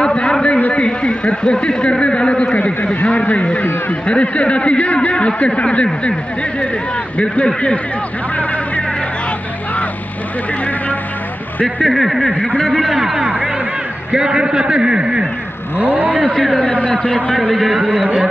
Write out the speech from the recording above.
पार नहीं होती और कोशिश करने वालों को कभी हार नहीं होती, और इसका नतीजा आपके सामने है। बिल्कुल देखते हैं झबरागुड़ा क्या कर पाते हैं और सीधा लंबा शॉट चली गई।